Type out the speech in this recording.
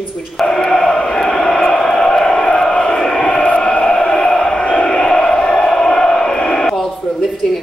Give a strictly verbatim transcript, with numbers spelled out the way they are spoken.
Which called for lifting.